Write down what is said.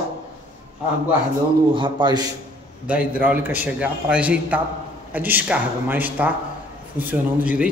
Aguardando o rapaz da hidráulica chegar para ajeitar a descarga, mas tá funcionando direitinho.